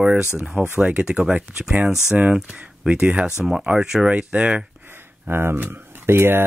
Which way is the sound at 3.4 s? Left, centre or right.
Centre.